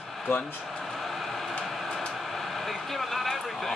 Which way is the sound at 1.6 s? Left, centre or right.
Centre.